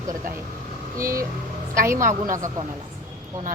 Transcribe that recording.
करत आहे की काही मागू नका कोणाला. कोणाला.